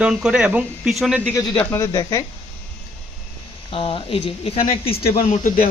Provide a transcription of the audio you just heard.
Down করে। এবং পিছনের দিকে যদি আপনাদের দেখায়, এই যে এখানে একটি স্টেপার মোটর দেওয়া।